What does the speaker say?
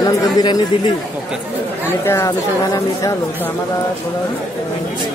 आनंद गंभीर यांनी दिली. आणि त्या अनुषंगाने आम्ही इथे आलो, तर आम्हाला थोडं.